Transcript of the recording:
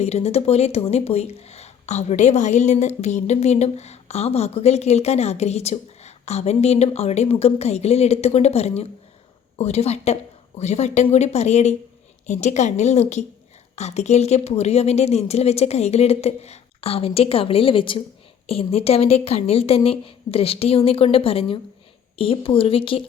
ഉയരുന്നത് പോലെ തോന്നിപ്പോയി. അവളുടെ വായിൽ നിന്ന് വീണ്ടും വീണ്ടും ആ വാക്കുകൾ കേൾക്കാൻ ആഗ്രഹിച്ചു. അവൻ വീണ്ടും അവളുടെ മുഖം കൈകളിൽ എടുത്തുകൊണ്ട് പറഞ്ഞു, ഒരു വട്ടം, ഒരു വട്ടം കൂടി പറയടി, എന്റെ കണ്ണിൽ നോക്കി. അത് കേൾക്കെ പൂർവി അവന്റെ നെഞ്ചിൽ വെച്ച കൈകളെടുത്ത് അവന്റെ കവിളിൽ വെച്ചു. എന്നിട്ട് അവന്റെ കണ്ണിൽ തന്നെ ദൃഷ്ടിയൂന്നിക്കൊണ്ട് പറഞ്ഞു, ഈ പൂർവിക്ക്.